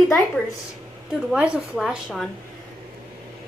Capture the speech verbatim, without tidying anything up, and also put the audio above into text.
Diapers. Dude, why is the flash on?